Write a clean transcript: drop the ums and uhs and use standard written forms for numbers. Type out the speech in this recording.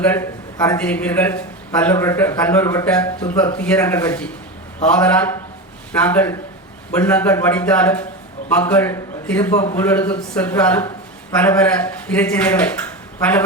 அறிந்திருப்பீர்கள் பல்வேறுபட்ட துன்ப துயரங்கள் பற்றி. ஆதலால் நாங்கள் வெள்ளங்கள் வடிந்தாலும் மக்கள் திரும்ப வீடுகளுக்கு சென்றாலும் பல பல பிரச்சனைகளை பல.